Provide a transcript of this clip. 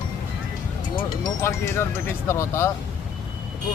No parking ఏరియాలు పెట్టేసిన తర్వాత.